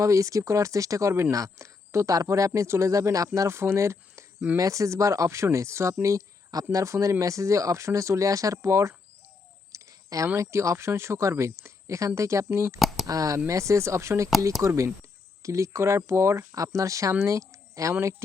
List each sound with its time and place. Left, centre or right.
0.0 s speech: right
2.9 s speech: right
3.5 s speech: right
4.5 s speech: right
9.7 s a sound: right
10.3 s speech: right
13.1 s speech: right
13.5 s speech: right
15.4 s speech: right